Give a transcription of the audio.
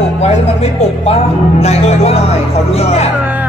ปลุกไว้แล้วมันไม่ปลุกป้า ไหนขอดูหน่อยขอดูหน่อย เนี่ย